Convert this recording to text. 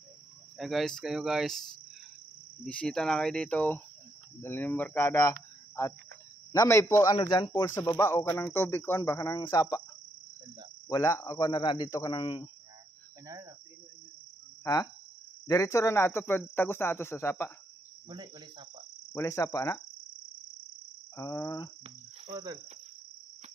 Eh guys, kayo guys, bisita na kayo dito. Dali ng barkada at na may po ano diyan, pool sa baba o kanang tubig kuan ba kanang sapa? Wala. Wala ako na dito kanang ha? Diretso ra na ato pero tagos na ato sa sapa. Wala sapa. Wala sapa na. Ah. Oh, tol.